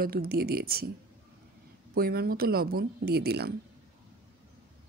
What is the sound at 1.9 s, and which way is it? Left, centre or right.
A woman's voice, right.